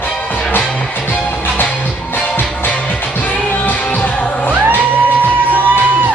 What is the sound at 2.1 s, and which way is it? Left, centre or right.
Music, left.